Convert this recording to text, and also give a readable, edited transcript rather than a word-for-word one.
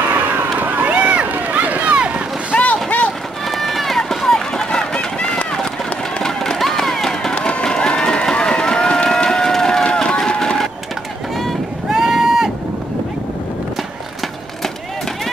Help! Help!